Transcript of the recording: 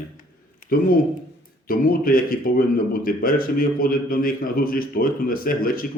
Тому то, як і повинно бути першим, і входить до них на зустріч той, хто несе глечик.